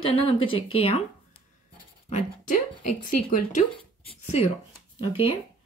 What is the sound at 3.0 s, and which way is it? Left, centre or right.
Speech, left.